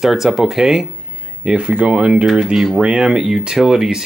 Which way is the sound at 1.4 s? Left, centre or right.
Right.